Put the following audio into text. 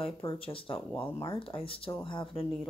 I purchased at Walmart. I still have the needle.